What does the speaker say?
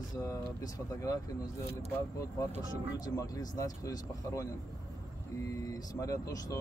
Без фотографий, но сделали баркод, чтобы люди могли знать, кто здесь похоронен. И смотря то, что